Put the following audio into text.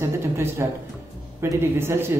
Set the temperature at 20 degrees Celsius.